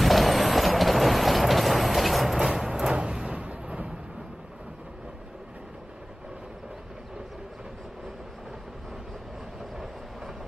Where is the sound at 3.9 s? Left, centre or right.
Centre.